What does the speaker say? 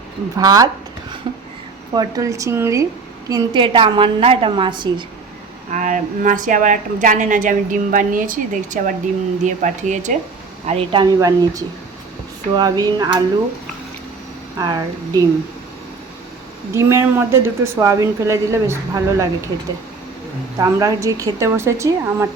ভাত, পটল চিংড়ি, কিন্তু এটা আমার না, এটা মাসির। আর মাসি আবার একটা জানে না যে আমি ডিম বানিয়েছি, দেখছি আবার ডিম দিয়ে পাঠিয়েছে। আর এটা আমি বানিয়েছি সোয়াবিন, আলু আর ডিম। ডিমের মধ্যে দুটো সোয়াবিন ফেলে দিলে বেশ ভালো লাগে খেতে। তো আমরা যে খেতে বসেছি, আমার।